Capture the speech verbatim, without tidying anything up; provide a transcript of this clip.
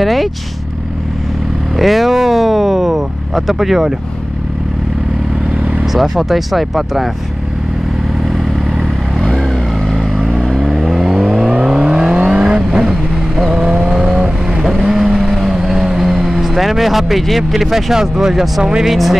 Diferente. Eu... A tampa de óleo. Só vai faltar isso aí pra Triumph. Está indo meio rapidinho porque ele fecha as duas, já são uma e vinte e seis.